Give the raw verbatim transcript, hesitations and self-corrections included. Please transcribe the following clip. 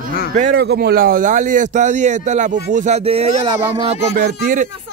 Pero como la Odali está a dieta, la pupusa de ella la vamos a convertir.